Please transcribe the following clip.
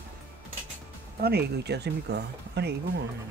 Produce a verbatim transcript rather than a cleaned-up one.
안에 이거 있지 않습니까? 안에 이거는.